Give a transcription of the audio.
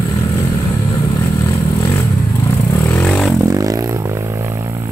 (no speech)